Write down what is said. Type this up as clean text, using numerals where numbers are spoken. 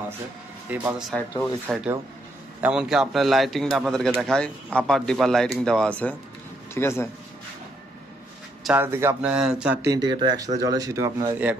আছে এই বাসের সাইডেও, এই সাইডেও। এমনকি আপনার লাইটিংটা আপনাদেরকে দেখায়, আপার ডিপার লাইটিং দেওয়া আছে, ঠিক আছে। চারিদিকে আপনার চারটে ইন্ডিকেটর একসাথে জ্বলে, সেটাও আপনার ইয়ে।